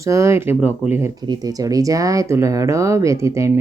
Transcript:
એટલે બ્રોકોલી હરખી રીતે ચડી જાય. તો હેડો 2થી 3.